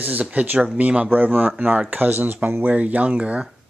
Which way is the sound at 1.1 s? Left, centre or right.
Right.